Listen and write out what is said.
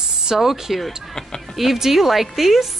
So cute. Eve, do you like these?